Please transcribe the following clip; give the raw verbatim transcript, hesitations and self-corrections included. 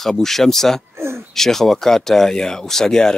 Abu Shamsa, shekhe wa kata ya Usagara.